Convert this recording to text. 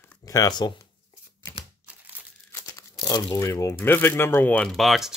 Castle. Unbelievable. Mythic number 1, box